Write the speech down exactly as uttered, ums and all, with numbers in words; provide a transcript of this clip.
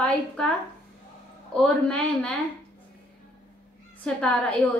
Pipe का और मैं मैं सितारा यो।